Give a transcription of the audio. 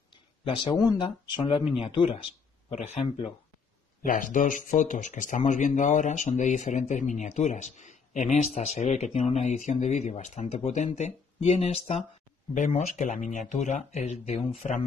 La segunda son las miniaturas. Por ejemplo, las dos fotos que estamos viendo ahora son de diferentes miniaturas. En esta se ve que tiene una edición de vídeo bastante potente y en esta vemos que la miniatura es de un fragmento.